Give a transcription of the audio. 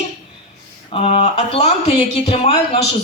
Атланти, які тримають нашу.